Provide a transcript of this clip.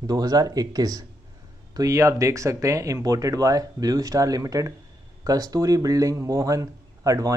2021। तो ये आप देख सकते हैं, imported by Blue Star Limited, Kasturi building, Mohan Advani.